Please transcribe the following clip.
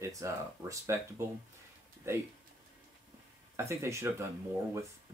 It's respectable. I think they should have done more with